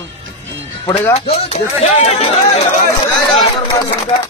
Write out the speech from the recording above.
पड़ेगा।